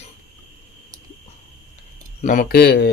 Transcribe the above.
நமக்கு.